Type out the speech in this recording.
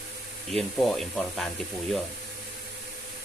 Yun po, importante po yun.